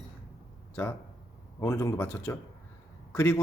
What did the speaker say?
자, 어느 정도 맞췄죠? 그리고